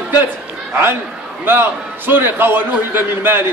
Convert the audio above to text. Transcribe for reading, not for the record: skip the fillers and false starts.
عن ما سرق ونهب من مال.